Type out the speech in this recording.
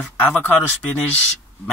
Avocado spinach.